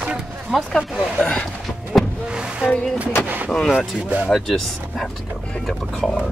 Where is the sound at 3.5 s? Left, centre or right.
Centre.